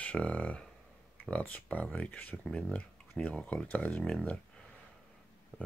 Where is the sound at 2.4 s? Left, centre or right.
Centre.